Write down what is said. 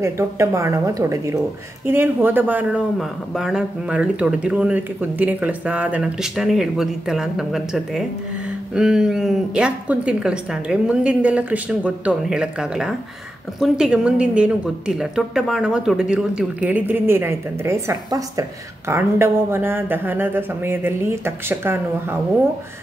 ತೊಟ್ಟ ಬಾಣವ ತೊಡೆದಿರು. ಇದೇನು ಹೋದ ಬಾಣ ಮರಳಿ ತೊಡೆದಿರು ಅನ್ನೋದಕ್ಕೆ ಕುಂತಿನೇ ಕಳಿಸ್ತಾ, ಅದನ್ನು ಕೃಷ್ಣನೇ ಹೇಳ್ಬೋದಿತ್ತಲ್ಲ ಅಂತ ನಮ್ಗನ್ಸುತ್ತೆ. ಯಾಕೆ ಕುಂತಿನ ಕಳಿಸ್ತಾ ಅಂದರೆ ಮುಂದಿಂದೆಲ್ಲ ಕೃಷ್ಣಂಗೆ ಗೊತ್ತು, ಅವ್ನು ಹೇಳೋಕ್ಕಾಗಲ್ಲ. ಕುಂತಿಗೆ ಮುಂದಿಂದೇನೂ ಗೊತ್ತಿಲ್ಲ. ತೊಟ್ಟ ಬಾಣವ ತೊಡೆದಿರು ಅಂತ ಇವಳು ಕೇಳಿದ್ರಿಂದ ಏನಾಯ್ತಂದರೆ, ಸರ್ಪಾಸ್ತ್ರ ಖಾಂಡವವನ ದಹನದ ಸಮಯದಲ್ಲಿ ತಕ್ಷಕ ಅನ್ನುವ ಹಾವು